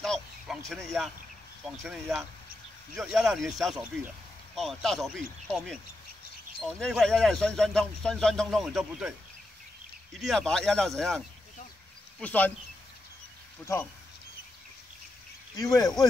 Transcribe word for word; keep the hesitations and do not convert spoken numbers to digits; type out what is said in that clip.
然后往前面压，往前面压，你就压到你的小手臂了，哦，大手臂后面，哦，那一块压在酸酸痛、酸酸痛痛的都不对，一定要把它压到怎样？不酸，不痛，因为为。